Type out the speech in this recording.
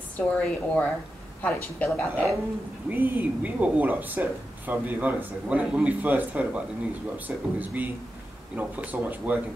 Story, or how did you feel about that? We were all upset, if I'm being honest. Like, when we first heard about the news, we were upset because we put so much work into